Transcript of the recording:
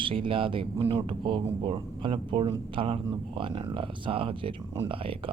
ഇല്ലാതെ മുന്നോട്ട് പോകുമ്പോൾ പലപ്പോഴും തളർന്നു പോകാനുള്ള സാഹചര്യം ഉണ്ടായേക്കാം.